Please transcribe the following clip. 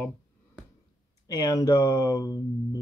And